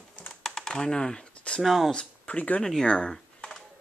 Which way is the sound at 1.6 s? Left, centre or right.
Centre.